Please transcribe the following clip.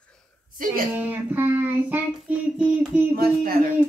Sing it. Grandpa shark doo doo doo. Much better.